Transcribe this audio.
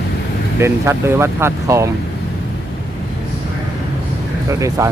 เด่นชัดเลยวัดธาตุทอง รถโดยสาร